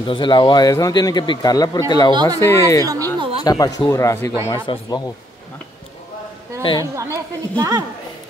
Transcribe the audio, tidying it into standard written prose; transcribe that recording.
Entonces la hoja de eso no tiene que picarla porque la hoja se apachurra así como eso, supongo. Pero ayúdame a explicar.